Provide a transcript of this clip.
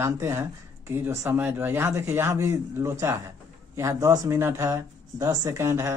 जानते हैं कि जो समय जो है, यहाँ देखिए, यहाँ भी लोचा है, यहाँ 10 मिनट है, 10 सेकेंड है।